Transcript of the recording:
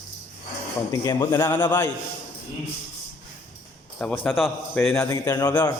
Konting kembot na lang ano, bay. Tapos na to. Pwede natin i-turn over.